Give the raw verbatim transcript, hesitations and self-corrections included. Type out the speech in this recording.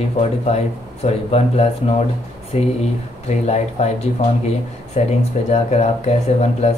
Forty five sorry OnePlus Nord C E three Lite five G phone की settings पे जाकर आप कैसे वन प्लस।